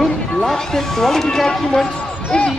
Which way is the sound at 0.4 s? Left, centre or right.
Centre.